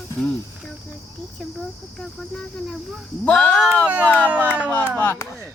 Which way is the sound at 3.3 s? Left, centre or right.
Centre.